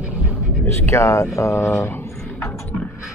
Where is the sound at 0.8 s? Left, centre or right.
Left.